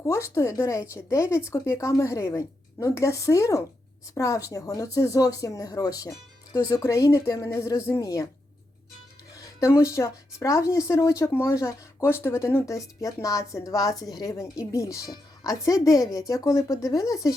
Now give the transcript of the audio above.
Коштує, до речі, 9 з копійками гривень. Ну, для сиру справжнього, ну це зовсім не гроші. Хто з України, той мене зрозуміє. Тому що справжній сирочок може коштувати, ну, десь 15-20 гривень і більше. А це 9. Я коли подивилася,